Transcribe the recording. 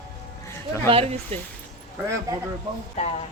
भारी दिसते. काय फोटो पाहू.